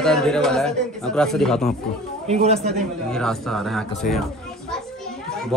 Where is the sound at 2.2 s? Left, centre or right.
Centre.